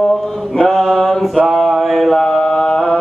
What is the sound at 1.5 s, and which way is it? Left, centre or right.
Mantra, centre.